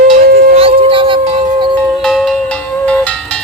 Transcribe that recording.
বলছি জল ছিটাবে, ফোন।